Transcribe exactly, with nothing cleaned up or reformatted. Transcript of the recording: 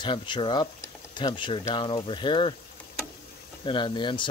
Temperature up, temperature down over here, and on the inside.